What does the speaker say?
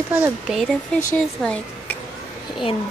All the betta fishes like in